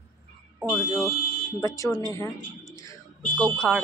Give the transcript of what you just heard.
और जो बच्चों ने है उसको उखाड़।